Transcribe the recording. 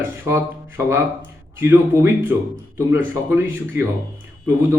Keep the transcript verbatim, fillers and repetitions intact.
সৎ স্বভাব চিরপবিত্র। তোমরা সকলেই সুখী হও। প্রভু।